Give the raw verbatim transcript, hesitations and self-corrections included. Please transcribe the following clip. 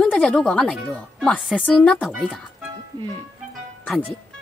分たちはどうかわかんないけど、まあ、節水になった方がいいかなっていう感じ。